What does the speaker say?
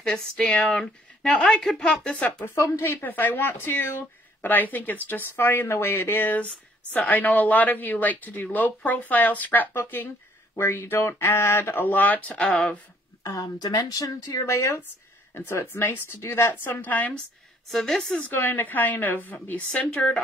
This down. Now I could pop this up with foam tape if I want to, but I think it's just fine the way it is. So I know a lot of you like to do low profile scrapbooking where you don't add a lot of dimension to your layouts. And so it's nice to do that sometimes. So this is going to kind of be centered.